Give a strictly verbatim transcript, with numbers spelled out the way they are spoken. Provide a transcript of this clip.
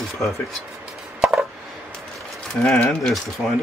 Perfect. And there's the finder.